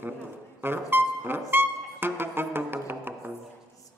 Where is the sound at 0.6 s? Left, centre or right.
Right.